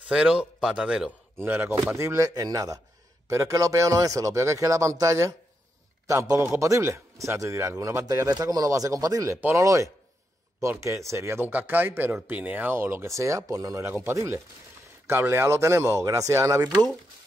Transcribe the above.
Cero patatero. No era compatible en nada. Pero es que lo peor no es eso, lo peor es que la pantalla tampoco es compatible. O sea, tú dirás que una pantalla de esta, ¿cómo no va a ser compatible? Pues no lo es. Porque sería de un Qashqai, pero el pineado o lo que sea, pues no era compatible. Cableado lo tenemos gracias a NaviPlus.